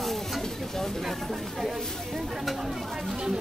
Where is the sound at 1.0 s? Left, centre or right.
Centre.